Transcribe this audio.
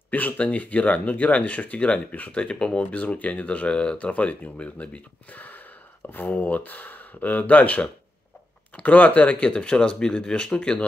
Пишут на них Герань. Ну, Герань еще в Тегеране пишут. Эти, по-моему, без руки, они даже трафарет не умеют набить. Вот. Дальше. Крылатые ракеты вчера сбили две штуки, но